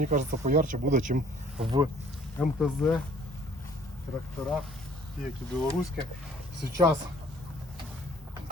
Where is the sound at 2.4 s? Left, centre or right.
Centre.